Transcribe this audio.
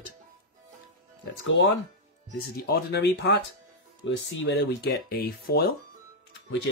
Let's go on. This is the ordinary part. We'll see whether we get a foil, which